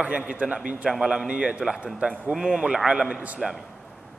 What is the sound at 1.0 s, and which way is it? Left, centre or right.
Speech, centre.